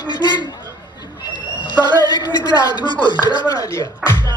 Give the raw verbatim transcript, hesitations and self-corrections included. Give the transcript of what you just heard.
नितिन, साला एक नितिन आदमी को हिजड़ा बना दिया।